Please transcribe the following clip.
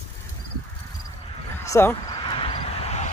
So.